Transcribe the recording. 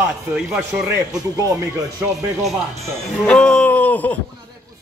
Io faccio rap, tu comico, ciò beco fatto. Oh!